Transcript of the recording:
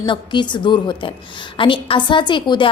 नक्कीच दूर होतील. आणि असाच एक उद्या.